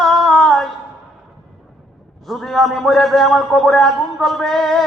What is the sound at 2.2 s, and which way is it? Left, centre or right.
A man's voice, centre.